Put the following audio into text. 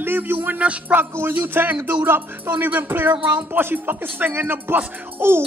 Leave you in the struggle, you tangled up. Don't even play around, boy, she fucking singing the bus. Ooh.